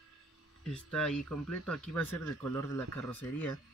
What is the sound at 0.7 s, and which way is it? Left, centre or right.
Speech, centre.